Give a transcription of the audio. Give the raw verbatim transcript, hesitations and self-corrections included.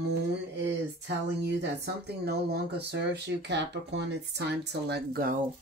Moon is telling you that something no longer serves you, Capricorn. It's time to let go.